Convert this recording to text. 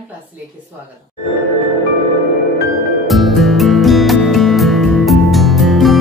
ക്ലാസ്സിലേക്ക് സ്വാഗതം.